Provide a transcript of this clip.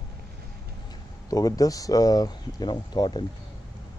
So with this thought and